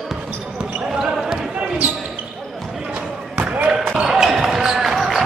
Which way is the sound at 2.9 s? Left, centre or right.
Right.